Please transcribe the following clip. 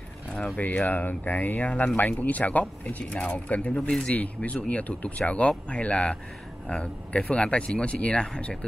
Về cái lăn bánh cũng như trả góp, anh chị nào cần thêm thông tin gì, ví dụ như là thủ tục trả góp hay là cái phương án tài chính của anh chị như thế nào, em sẽ tư.